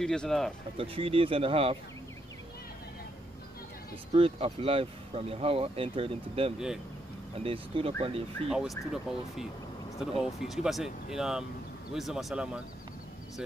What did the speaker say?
3 days and a half. After 3 days and a half, the spirit of life from Yahweh entered into them. Yeah. And they stood up on their feet. Always stood up our feet. Stood up our feet. Scripture say in Wisdom of Solomon, say.